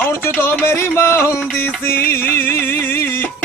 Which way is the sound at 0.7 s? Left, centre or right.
Left.